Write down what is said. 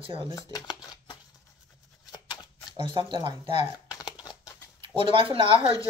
Materialistic. Or something like that. Or Divine Feminine, I heard